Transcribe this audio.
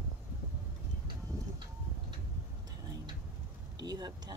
Time. Do you have time?